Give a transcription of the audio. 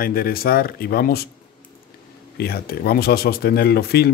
Enderezar y vamos, fíjate, vamos a sostenerlo firme.